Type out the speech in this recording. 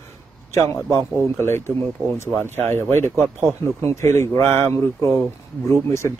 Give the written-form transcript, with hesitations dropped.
ចង់ឲ្យបងប្អូនក្រឡេកទៅមើលបងប្អូនសវណ្ណឆៃអ្វីដែលគាត់ផុសនៅក្នុង Telegram ឬក៏ Group Messenger។